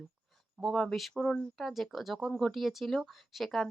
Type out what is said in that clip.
বোমা বিস্ফোরণটা যখন ঘটিয়েছিল সেখান।